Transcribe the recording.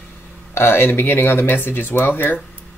In the beginning of the message as well here.